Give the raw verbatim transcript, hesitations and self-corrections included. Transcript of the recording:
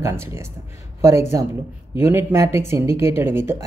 Consider చేస్తాం. For example, unit matrix indicated with.